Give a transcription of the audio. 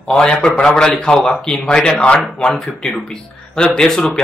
और यहाँ पर बड़ा बड़ा लिखा होगा कि invite and earn 150 rupees, मतलब 150 रुपया।